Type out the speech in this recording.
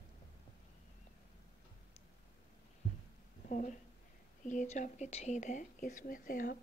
और ये जो आपके छेद है इसमें से आप।